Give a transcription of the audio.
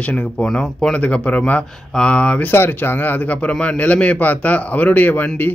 ஸ்டேஷனுக்கு போனோம். போனதுக்கப்புறமா விசாரித்தாங்க. அதுக்கப்புறமா நிலைமையை பார்த்தா அவருடைய வண்டி.